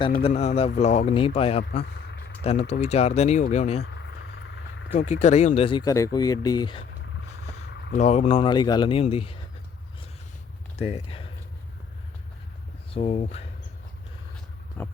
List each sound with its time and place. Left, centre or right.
0.2 s speech: left
1.7 s vehicle: left
2.4 s speech: left
3.8 s a sound: left
4.9 s speech: left
7.9 s speech: left
10.8 s speech: left
12.9 s speech: left
14.8 s a sound: centre